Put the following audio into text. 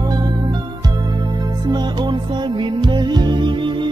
ស្នេហ៍អូនសែនមានន័យ។